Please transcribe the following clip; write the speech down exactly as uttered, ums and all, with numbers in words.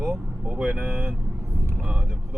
오후에는 어, 이제.